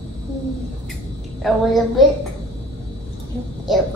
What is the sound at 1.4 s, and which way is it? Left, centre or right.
Speech, centre.